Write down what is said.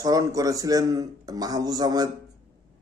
স্মরণ করেছিলেন মাহফুজ আহমেদ।